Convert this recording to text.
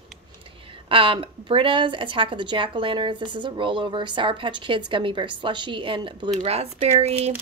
Brita's Attack of the Jack-O-Lanterns. This is a rollover. Sour Patch Kids Gummy Bear Slushy and Blue Raspberry.